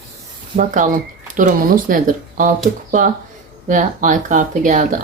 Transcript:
Bakalım durumunuz nedir? 6 kupa ve ay kartı geldi.